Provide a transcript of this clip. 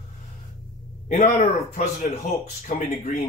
In honor of President Hoax coming to Green